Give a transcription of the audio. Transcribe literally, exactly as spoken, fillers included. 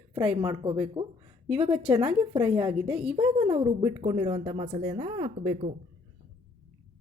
Fry ಮಾಡ್ಕೋಬೇಕು. ಇವಾಗ ಚೆನ್ನಾಗಿ ಫ್ರೈ ಆಗಿದೆ. ಇವಾಗ ನಾವು ರುಬ್ಬಿಟ್ಕೊಂಡಿರುವಂಥ ಮಸಾಲೆನ ಹಾಕಬೇಕು.